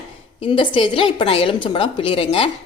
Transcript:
இந்த ஸ்டேஜில் இப்போ நான் எலுமிச்சம்பழம் பிழிகிறேங்க.